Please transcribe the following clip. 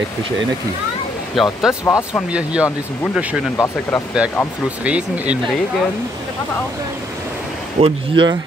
Elektrische Energie. Ja, das war's von mir hier an diesem wunderschönen Wasserkraftwerk am Fluss Regen in Regen. Und hier